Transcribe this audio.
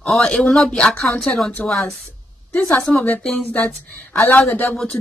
or it will not be accounted unto us. These are some of the things that allow the devil to